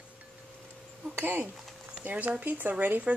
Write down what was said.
Okay, there's our pizza ready for